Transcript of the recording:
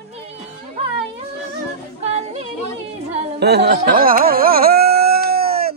भयो।